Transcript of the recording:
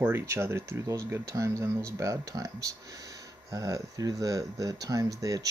Each other through those good times and those bad times, through the times they